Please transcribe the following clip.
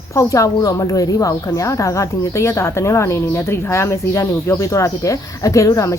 ဖောက်ချဖို့တော့မလွယ်သေးပါဘူးခင်ဗျာ။ဒါကဒီနေ့တရက်တာတနင်္လာနေ့အနေနဲ့သတိထားရမယ့်ဈေးတန်းတွေကိုပြောပေးသွားတာဖြစ်တယ်အကယ်လို့ဒါမ